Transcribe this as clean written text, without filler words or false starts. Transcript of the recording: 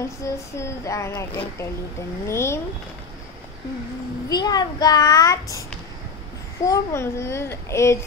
Princesses, and I can tell you the name. We have got four princesses. It's